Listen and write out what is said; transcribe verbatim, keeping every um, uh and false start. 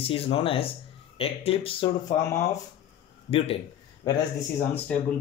This is known as eclipsed form of butane, whereas this is unstable.